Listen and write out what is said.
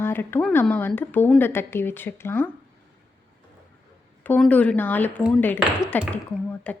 ஆறட்டும். நம்ம வந்து பூண்டை தட்டி வச்சுக்கலாம். பூண்டு ஒரு 4 பூண்டு எடுத்து தட்டிக்கோங்க.